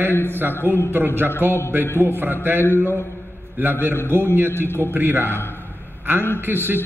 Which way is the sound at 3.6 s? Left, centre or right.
Right.